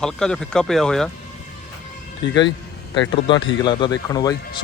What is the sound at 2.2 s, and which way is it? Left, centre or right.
Speech, left.